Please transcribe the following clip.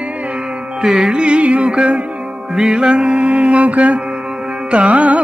തെളിയുക വിളങ്ങുക.